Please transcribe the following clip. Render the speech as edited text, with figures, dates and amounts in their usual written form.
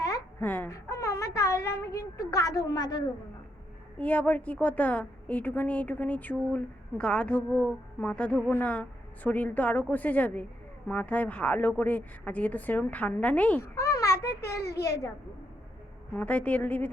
হ্যাঁ। ও মামা, তাহলে আমি কিন্তু গা ধোবো, মাথা ধোবো না। ই আবার কি কথা? এইটুখানি এইটুখানি চুল, গা ধোবো মাথা ধোবো না, শরীর তো আরও কষে যাবে। মাথায় ভালো করে, আজকে তো সেরকম ঠান্ডা নেই। আমার মাথায় তেল দিয়ে যাবো। মাথায় তেল দিবি।